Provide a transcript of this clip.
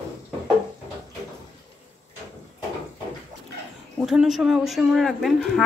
উঠানোর সময় অবশ্যই মনে রাখবেন।